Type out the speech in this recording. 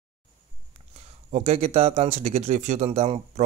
Oke, kita akan sedikit review tentang